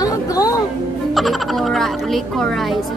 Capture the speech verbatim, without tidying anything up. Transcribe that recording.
Ano to? Licora, licorice.